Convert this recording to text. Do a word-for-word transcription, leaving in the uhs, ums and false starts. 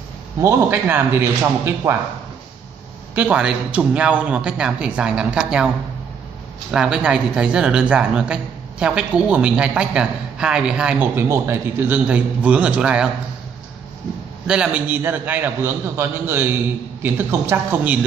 Mỗi một cách làm thì đều cho một kết quả. Kết quả này cũng trùng nhau nhưng mà cách làm có thể dài ngắn khác nhau. Làm cách này thì thấy rất là đơn giản, nhưng mà cách theo cách cũ của mình hay tách là hai với hai, một với một này thì tự dưng thấy vướng ở chỗ này không? Đây là mình nhìn ra được ngay là vướng, có những người kiến thức không chắc không nhìn được.